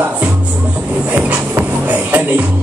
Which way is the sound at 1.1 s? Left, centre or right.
Centre.